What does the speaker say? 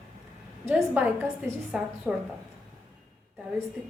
ज्यावेळेस बायकाच तिची साथ सोडतात त्यावेळेस ती.